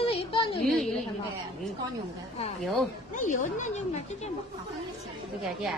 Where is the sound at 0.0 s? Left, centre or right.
Centre.